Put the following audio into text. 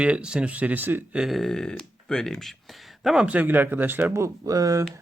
Sinüs serisi böyleymiş. Tamam sevgili arkadaşlar, bu.